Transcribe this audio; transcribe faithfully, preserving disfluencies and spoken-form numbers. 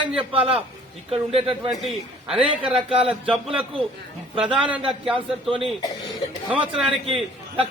చెప్పాలా, ఇక్కడ ఉండేటటువంటి అనేక రకాల జబ్బులకు, ప్రధానంగా క్యాన్సర్ తోని సంవత్సరానికి.